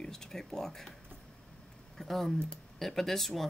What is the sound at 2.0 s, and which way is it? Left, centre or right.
Speech, centre.